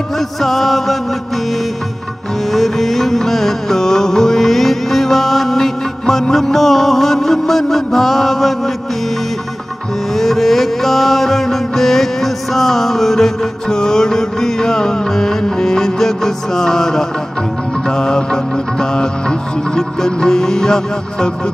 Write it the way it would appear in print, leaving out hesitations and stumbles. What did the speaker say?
सावन की, तेरी मैं तो हुई दीवानी मनमोहन मन भावन की। तेरे कारण देख सांवरे छोड़ दिया मैंने जग सारा। वृंदावन का कृष्ण कन्हैया सब।